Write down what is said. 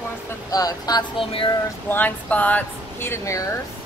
Of course, the collapsible mirrors, blind spots, heated mirrors.